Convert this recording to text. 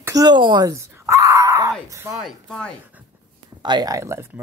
Claws! Fight, fight, fight. I left.